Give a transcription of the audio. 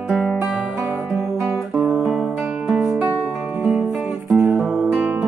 Adoriamo, glorifichiamo.